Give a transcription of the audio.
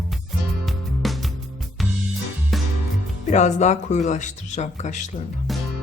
Biraz daha koyulaştıracağım kaşlarımı.